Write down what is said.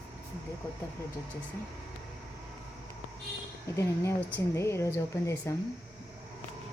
ఇది కొత్త ఫ్రిడ్జ్ వచ్చేసి. ఇది నిన్నే వచ్చింది, ఈరోజు ఓపెన్ చేసాం.